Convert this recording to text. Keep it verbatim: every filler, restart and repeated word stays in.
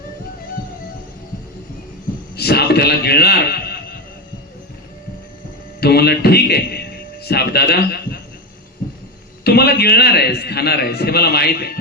साप त्याला गिळणार. तो म्हणला, ठीक आहे साप दादा, तू मला गिळणार आहेस, खाणार आहेस, हे मला माहित आहे.